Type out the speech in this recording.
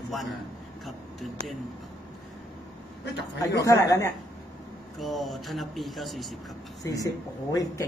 วันครับตื่นเต้น ไม่จากไฟ อายุเท่าไหร่แล้วเนี่ย ก็ถ้านับปีก็40ครับ 40โอ้โหเก่ง